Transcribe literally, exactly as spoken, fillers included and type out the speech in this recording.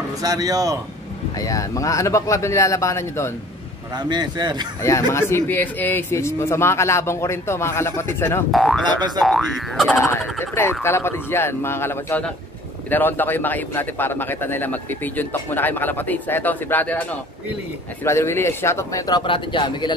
Rosario. Ayan, mga ano ba club na nilalabanan nyo doon? Marami, sir. Ayan, mga C P S A, C H P, sa mga kalabang ko rin to, mga kalapatids, ano? Kalaban sa pag-iibon. Ayan, siyempre, kalapatids yan, mga kalapatids. So, na, pinaronda ko yung mga ibon natin para makita nila. Magpi-pigeon talk muna kayo, mga kalapatids. Ito, si brother ano? Willie. Ay, si brother Willie, shoutout mo yung tropa natin dyan. May kilala.